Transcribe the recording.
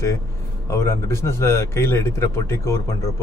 அவர் அந்த பிஸ்னஸில் கையில் எடுக்கிறப்போ, டேக் ஓவர் பண்ணுறப்போ.